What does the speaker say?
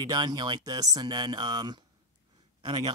Done here like this, and then, and I got